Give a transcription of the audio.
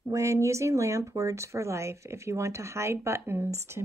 When using LAMP Words for Life, if you want to hide buttons to